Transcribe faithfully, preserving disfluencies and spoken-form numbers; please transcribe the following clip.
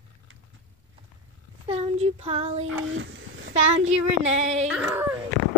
Found you, Polly. Found you, Renee.